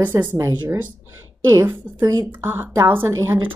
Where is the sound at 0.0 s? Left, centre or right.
Right.